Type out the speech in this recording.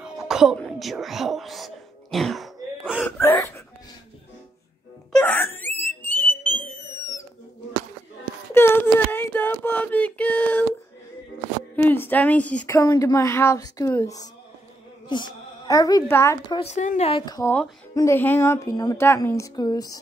Come to your house now. Goose hanged up on me, Goose. Goose, that means he's coming to my house, Goose. Just every bad person that I call, when they hang up, you know what that means, Goose.